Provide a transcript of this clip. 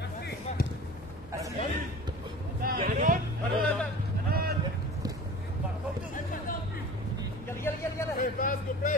Play fast, go play.